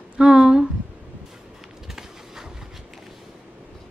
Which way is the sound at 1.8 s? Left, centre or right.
Centre.